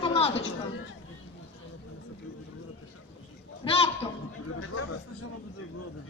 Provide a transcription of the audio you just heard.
Палаточка. Раптом.